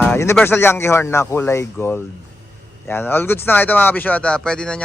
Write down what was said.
Universal Yankee Horn na kulay gold. Yan, all goods na nga ito, mga kabisyo, at pwede na niya.